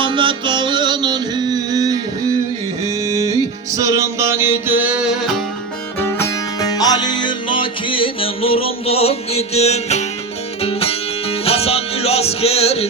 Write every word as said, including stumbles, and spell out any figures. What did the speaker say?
Ahmet Dağı'nın hüy hüy hüy sırrından idim. Ali Naki'nin nurundan idim. Hasan Ül Asker.